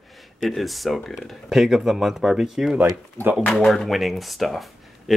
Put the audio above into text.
It is so good. Pig of the Month barbecue, like the award-winning stuff.